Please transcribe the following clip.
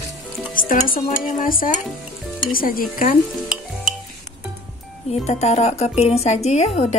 Setelah semuanya masak, disajikan. Kita taruh ke piring saji ya. Udah.